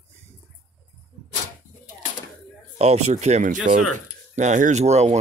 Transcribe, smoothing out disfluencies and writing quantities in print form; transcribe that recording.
Officer Kimmons, folks. Yes, sir. Now, here's where I want